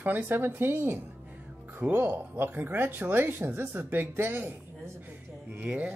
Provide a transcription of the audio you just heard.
2017. Cool. Well, congratulations. This is a big day. It is a big day.